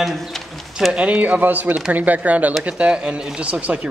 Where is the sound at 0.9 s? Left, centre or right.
Right.